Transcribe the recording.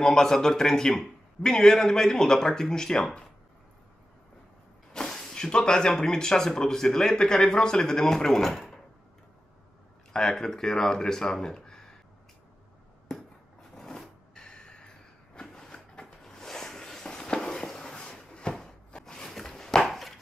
Ambasador Trendhim. Bine, eu eram de mai de mult, dar practic nu știam. Și tot azi am primit 6 produse de la ei pe care vreau să le vedem împreună. Aia cred că era adresa mea.